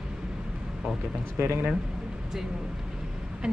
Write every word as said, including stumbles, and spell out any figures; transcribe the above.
Okay, thanks. പേരെങ്ങനെയാണ്? Jaimol.